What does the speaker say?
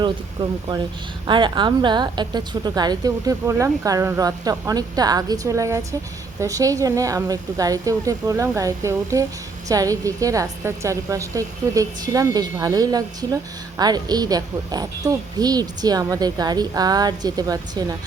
অতিক্রম করে। আর আমরা একটা ছোট গাড়িতে উঠে পড়লাম, কারণ রথটা অনেকটা আগে চলে গেছে, তো সেই জন্যে আমরা একটু গাড়িতে উঠে পড়লাম। গাড়িতে উঠে চারিদিকে রাস্তার চারিপাশটা একটু দেখছিলাম, বেশ ভালোই লাগছিল। আর এই দেখো এত ভিড় যে আমাদের গাড়ি আর যেতে পারছে না।